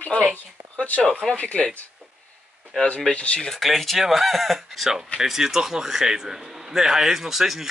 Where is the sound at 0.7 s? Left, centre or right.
Left.